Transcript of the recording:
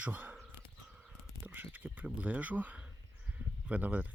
Трошечки приближу. Видно,